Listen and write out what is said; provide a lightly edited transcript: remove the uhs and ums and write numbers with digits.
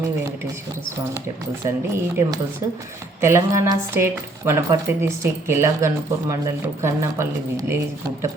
Venkateswara Swamy temples అండి. ఈ temples Telangana state Wanaparthy district Khilla Ghanpur mandal Kannapalli village.